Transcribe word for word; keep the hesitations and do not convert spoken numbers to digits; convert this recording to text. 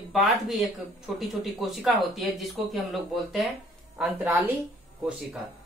बाद भी एक छोटी छोटी कोशिका होती है जिसको कि हम लोग बोलते हैं अंतराली कोशिका।